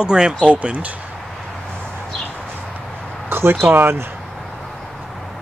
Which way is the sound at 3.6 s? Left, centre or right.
Right.